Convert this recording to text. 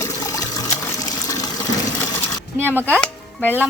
ഇനി നമുക്ക് വെള്ളം.